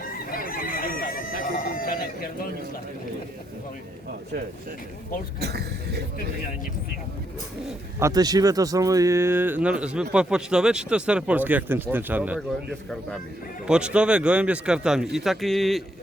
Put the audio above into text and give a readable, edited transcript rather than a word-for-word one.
A te siwe to są pocztowe, czy to staropolskie, jak ten czarny? Pocztowe gołębie z kartami. Pocztowe gołębie z kartami. I taki.